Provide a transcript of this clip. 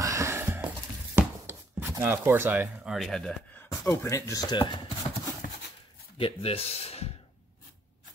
Now, of course, I already had to open it just to get this.